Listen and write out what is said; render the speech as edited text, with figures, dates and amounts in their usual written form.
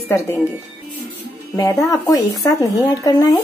कर देंगे। मैदा आपको एक साथ नहीं ऐड करना है।